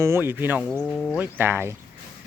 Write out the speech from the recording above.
อีกพี่น้อง โอ้ย ตาย